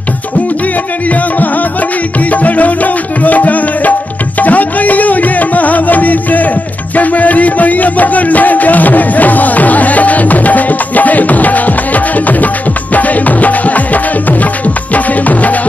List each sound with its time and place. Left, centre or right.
2.1 s music: left